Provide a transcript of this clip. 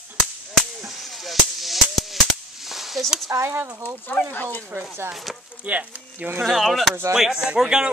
Does its eye have a hole? Burn a hole for its eye. Yeah. You want me to do a hole for his eye? Wait, we're gonna.